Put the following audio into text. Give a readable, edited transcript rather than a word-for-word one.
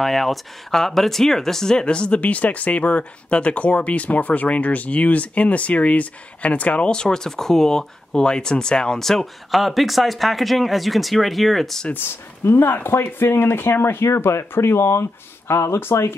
eye out. But it's here. This is it. This is the BeastX Saber that the core Beast Morphers Rangers use in the series, and it's got all sorts of cool lights and sounds. So big size packaging, as you can see right here. It's not quite fitting in the camera here, but pretty long. Looks like